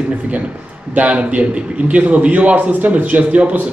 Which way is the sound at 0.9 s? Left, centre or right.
Right.